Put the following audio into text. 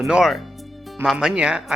Leonor. Mama niya.